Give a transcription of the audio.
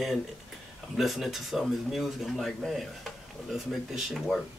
I'm listening to some of his music. I'm like, man, well, let's make this shit work.